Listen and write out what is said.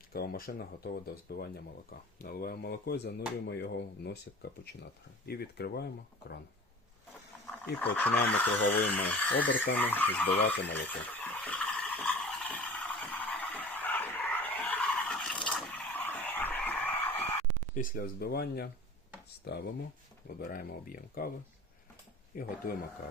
Кавомашина готова до взбивання молока. Наливаємо молоко і занурюємо його в носик капучинатора. І відкриваємо кран. І починаємо круговими обертами збивати молоко. Після взбивання ставимо, вибираємо об'єм кави і готуємо каву.